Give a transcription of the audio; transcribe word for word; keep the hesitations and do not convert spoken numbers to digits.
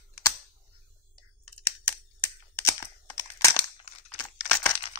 (no speech)